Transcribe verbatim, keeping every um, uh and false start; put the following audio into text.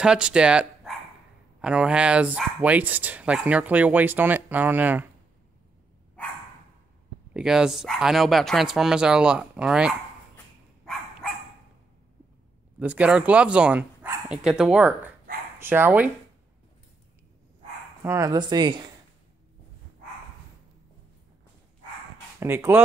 Touch that. I know it has waste, like nuclear waste on it. I don't know. Because I know about Transformers a lot, alright? Let's get our gloves on and get to work, shall we? Alright, let's see. I need gloves.